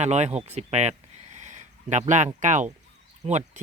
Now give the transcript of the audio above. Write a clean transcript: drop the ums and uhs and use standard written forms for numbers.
2568 ดับล่าง 9 งวด